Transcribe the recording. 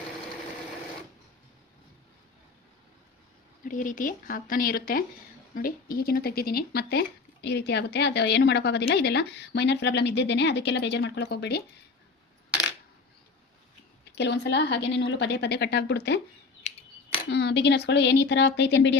ನೋಡಿ, ಈ ರೀತಿ ಆಗ್ತಾನೆ ಇರುತ್ತೆ. ನೋಡಿ, ಈಗಿನೂ ತೆಗ್ದಿದ್ದೀನಿ, ಮತ್ತೆ ಈ ರೀತಿ ಆಗುತ್ತೆ. ಅದು ಏನು ಮಾಡೋಕ್ಕಾಗೋದಿಲ್ಲ, ಇದೆಲ್ಲ ಮೈನರ್ ಪ್ರಾಬ್ಲಮ್ ಇದ್ದಿದ್ದೇನೆ, ಅದಕ್ಕೆಲ್ಲ ಬೇಜಾರು ಮಾಡ್ಕೊಳಕ್ಕೆ ಹೋಗಬೇಡಿ. ಕೆಲವೊಂದು ಸಲ ಹಾಗೇನೆ ನೂಲು ಪದೇ ಪದೇ ಕಟ್ಟಾಗ್ಬಿಡುತ್ತೆ. ಬಿಗಿನರ್ಸ್ಗಳು ಏನು ಈ ಥರ ಆಗ್ತೈತೆ ಬಿಡಿ.